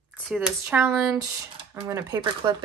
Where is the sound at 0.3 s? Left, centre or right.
Centre.